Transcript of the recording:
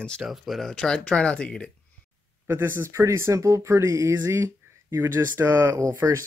And stuff, but try not to eat it. But this is pretty simple, pretty easy. You would just, well, first